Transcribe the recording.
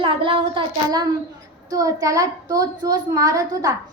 लागला होता. त्याला तो चोच मारत होता.